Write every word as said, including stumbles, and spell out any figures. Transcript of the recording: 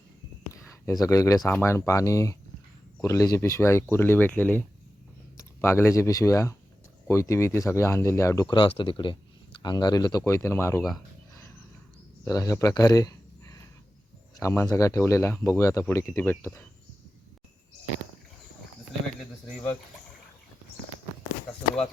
हे सगळे इकडे सामान, पाणी, कुर्लीची पिशव्या, एक कुर्ली भेटलेली, पागल्याची पिशव्या, कोयती बिती सगळी आणलेली आहे. डुकरं असतं तिकडे, अंगारीलं तर कोयतीनं मारू का. तर अशा प्रकारे सामान सगळं ठेवलेला. बघूया आता पुढे किती भेटतात. दुसरी भेटली, दुसरी बघ. आता सुरुवात.